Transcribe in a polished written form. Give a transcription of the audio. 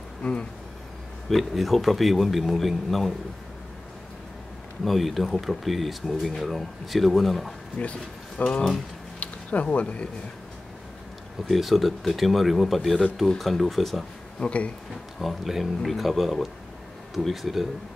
Wait, you hold properly, it won't be moving. Now you don't hold properly, it's moving around. You see the wound or not? Yes. So I hold on the head, yeah. Okay, so the tumor removed, but the other two can't do first. Okay. Let him recover about 2 weeks later.